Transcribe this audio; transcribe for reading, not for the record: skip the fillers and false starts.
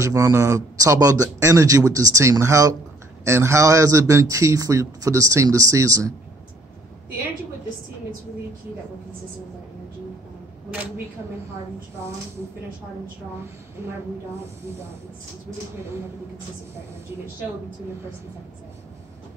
Giovanna, talk about the energy with this team and how has it been key for this team this season? The energy with this team is really key that we're consistent with our energy. Whenever we come in hard and strong, we finish hard and strong, and whenever we don't, we don't. It's really clear that we have to be consistent with our energy, and it showed between the first and second set.